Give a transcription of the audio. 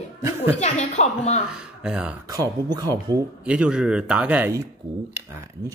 你估的价钱靠谱吗？哎呀，靠谱不靠谱，也就是大概一估，哎，你。